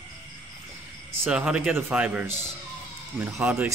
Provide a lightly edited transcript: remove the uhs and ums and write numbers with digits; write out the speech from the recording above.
So how to get the fibers? I mean, how to